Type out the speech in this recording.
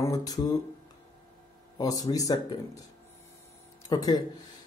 2 or 3 seconds. Okay.